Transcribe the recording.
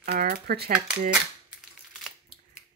are protected.